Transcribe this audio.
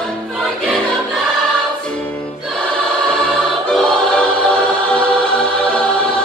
Forget about the